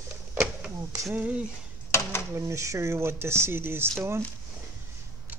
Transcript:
Okay, let me show you what the CD is doing.